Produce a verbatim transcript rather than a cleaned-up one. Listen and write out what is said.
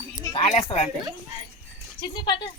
తాళేస్తారు అంతే. చిన్ని పట్టు.